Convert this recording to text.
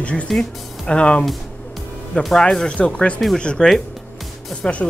Juicy. The fries are still crispy, which is great, especially.